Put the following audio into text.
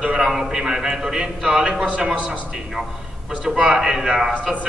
Dove eravamo prima nel Veneto orientale, qua siamo a San Stino. Questo qua è la stazione.